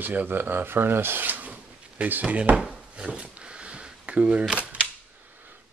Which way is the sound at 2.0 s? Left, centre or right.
Right.